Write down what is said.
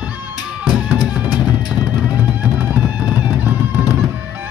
(no speech)